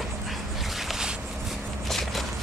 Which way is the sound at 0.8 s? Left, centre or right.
Centre.